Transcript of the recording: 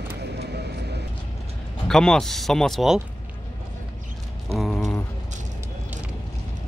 КамАЗ самосвал.